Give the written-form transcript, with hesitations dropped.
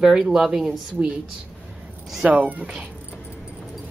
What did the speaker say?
Very loving and sweet. So, okay.